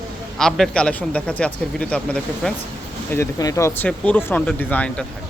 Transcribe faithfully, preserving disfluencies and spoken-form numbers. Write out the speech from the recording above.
Update collection দেখাচ্ছি আজকের ভিডিওতে আপনাদেরকে ফ্রেন্ডস। এই যে দেখুন, এটা হচ্ছে পুরো ফ্রন্টের ডিজাইনটা থাকবে।